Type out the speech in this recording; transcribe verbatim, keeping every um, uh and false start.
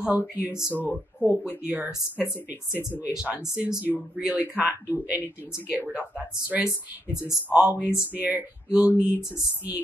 Help you to cope with your specific situation. Since you really can't do anything to get rid of that stress, it is always there. You'll need to seek